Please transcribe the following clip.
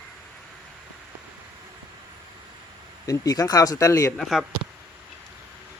เป็นปีกค้างคาวสแตนเลสนะครับ